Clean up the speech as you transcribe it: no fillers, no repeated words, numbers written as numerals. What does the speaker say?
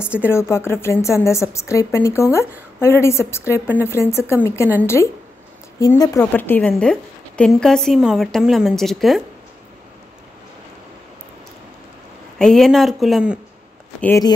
First தடவை பார்க்குற ஃப்ரெண்ட்ஸாக இருந்தால் சப்ஸ்கிரைப் பண்ணிக்கோங்க. ஆல்ரெடி சப்ஸ்கிரைப் பண்ண ஃப்ரெண்ட்ஸுக்கு மிக்க நன்றி. இந்த ப்ராப்பர்ட்டி வந்து தென்காசி மாவட்டம்ல அமைஞ்சிருக்கு. ஐயனார்குளம் ஏரியா.